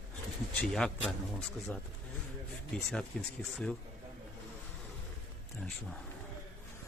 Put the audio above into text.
Чи як правильно вам сказати, в 50 кінських сил. Так що.